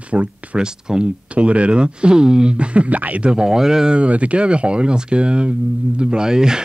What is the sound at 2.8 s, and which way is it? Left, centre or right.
Speech, right.